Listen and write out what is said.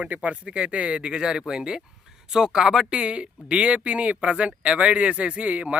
పరిస్థితికి అయితే దిగజారిపోయింది. సో కాబట్టి డిఏపిని ప్రజెంట్ అవాయిడ్ చేసేసి.